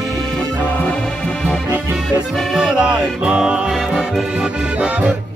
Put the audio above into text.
Die gibt es nur einmal.